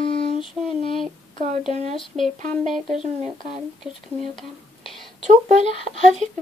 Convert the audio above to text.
Şöyle gördüğünüz bir pembe, gözükmüyor galiba, gözükmüyor galiba. Çok böyle hafif bir